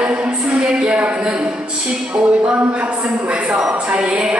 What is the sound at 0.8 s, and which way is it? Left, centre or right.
Speech, right.